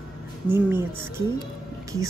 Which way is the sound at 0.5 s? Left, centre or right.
Centre.